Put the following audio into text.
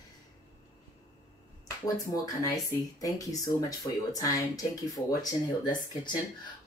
What more can I say? Thank you so much for your time. Thank you for watching Hilda's Kitchen.